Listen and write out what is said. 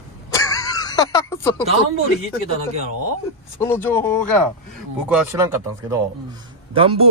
段ボール火つけただけやろ。その情報が僕は知らんかったんですけど、段ボー